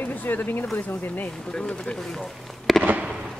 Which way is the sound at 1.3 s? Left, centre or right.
Centre.